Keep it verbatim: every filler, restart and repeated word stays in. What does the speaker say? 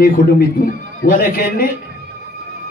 كل ميتن ولكن.